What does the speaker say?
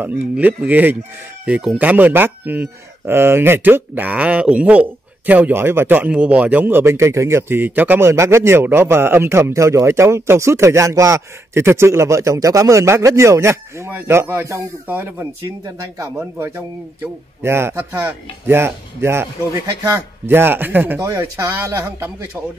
Clip ghi hình thì cũng cảm ơn bác ngày trước đã ủng hộ, theo dõi và chọn mua bò giống ở bên kênh Khởi Nghiệp, thì cháu cảm ơn bác rất nhiều đó, và âm thầm theo dõi cháu trong suốt thời gian qua thì thật sự là vợ chồng cháu cảm ơn bác rất nhiều nha. Nhưng mà đó. Vợ chồng chúng tôi là vẫn xin chân thành cảm ơn vợ chồng chú. Dạ. Thật thà. Dạ, dạ. Đối với khách hàng. Dạ. Chúng tôi ở xa là hàng trăm cây số.